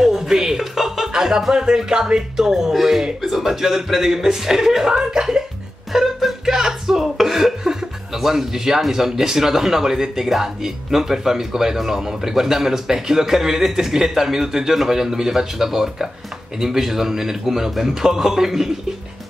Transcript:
Dove? Ha capato il capettone. Mi sono immaginato il prete che bestemmia. Ha rotto il cazzo! Da quando ho 10 anni sono di essere una donna con le tette grandi. Non per farmi scopare da un uomo, ma per guardarmi allo specchio, toccarmi le tette e sgrillettarmi tutto il giorno facendomi le facce da porca. Ed invece sono un energumeno ben poco femminile.